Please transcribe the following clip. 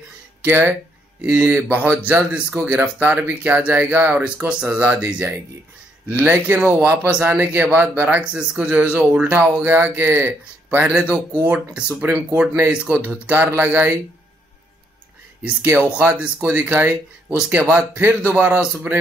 कि बहुत जल्द इसको गिरफ्तार भी किया जाएगा और इसको सज़ा दी जाएगी। लेकिन वो वापस आने के बाद बरक्स इसको जो है सो उल्टा हो गया कि पहले तो सुप्रीम कोर्ट ने इसको धुतकार लगाई, इसके औकात इसको दिखाई, उसके बाद फिर दोबारा सुप्रीम।